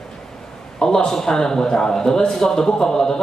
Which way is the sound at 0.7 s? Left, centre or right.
Centre.